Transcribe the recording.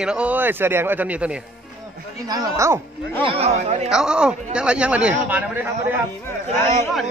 นะ โอ้ย เสื้อแดง ไอ้ตัวนี้ ตัวนี้ เอ้า เอา ยังไร ยังไรนี่